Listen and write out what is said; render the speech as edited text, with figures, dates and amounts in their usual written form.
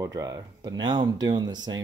drive. But now I'm doing the same